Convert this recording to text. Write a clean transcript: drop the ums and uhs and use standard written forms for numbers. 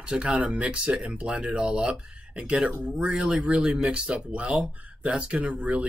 To kind of mix it and blend it all up and get it really, really mixed up well. That's going to really